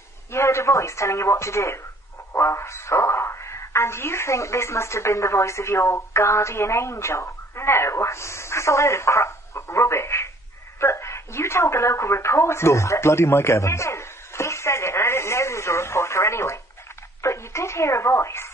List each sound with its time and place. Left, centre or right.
0.3 s a woman's voice: left